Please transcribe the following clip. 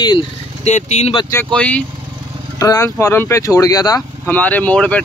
तीन बच्चे कोई ट्रांसफार्मर पे छोड़ गया था, हमारे मोड़ पे।